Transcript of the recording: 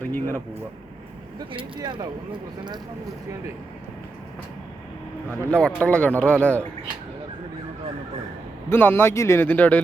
ഇറങ്ങി ഇങ്ങനെ പോവുക. ഇത് ക്ലീൻ ചെയ്യാണ്ടാവും, ഒന്ന് പ്രസന്നായിട്ടൊന്ന് വിളിച്ചേണ്ടേ. നല്ല വട്ടമുള്ള കിണറാ അല്ലേ? ഇത് നന്നാക്കിയില്ലേ ഇതിന്റെ ഇടയിൽ?